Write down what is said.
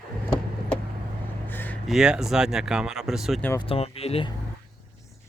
Є задня камера присутня в автомобілі.